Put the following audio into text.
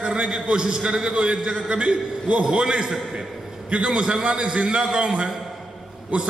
करने की कोशिश करेंगे तो एक जगह कभी वो हो नहीं सकते, क्योंकि मुसलमान एक जिंदा कौम है। वो।